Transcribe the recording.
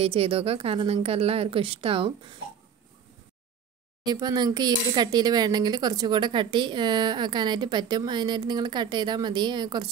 ചെയ്ത് നോക്കുക, കാരണം നിങ്ങൾക്ക് എല്ലാവർക്കും ഇഷ്ടമാവും. ഇപ്പോൾ നിങ്ങൾക്ക് ഈ ഒരു കട്ടിയിൽ വേണമെങ്കിൽ കുറച്ചുകൂടെ കട്ടി ആക്കാനായിട്ട് പറ്റും. അതിനായിട്ട് നിങ്ങൾ കട്ട് ചെയ്താൽ മതി. കുറച്ച്.